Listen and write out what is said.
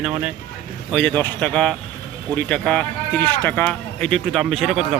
না মানে ওই যে 10 টাকা, 20 টাকা, 30 টাকা, এটা একটু দাম বেশি। এটা কত দাম?